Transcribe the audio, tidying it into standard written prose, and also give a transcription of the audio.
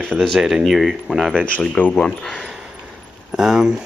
For the ZNU when I eventually build one.